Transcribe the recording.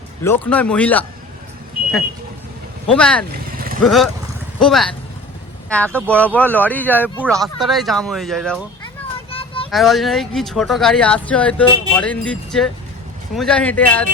লোক নয়, মহিলা, হোম্যান হোম্যান। এত বড় বড় লরি যায়, পুরো রাস্তাটাই জাম হয়ে যায়। দেখো, আমি ভাবছি কি ছোট গাড়ি আসছে, হয়তো হরেন দিচ্ছে, সোজা হেঁটে।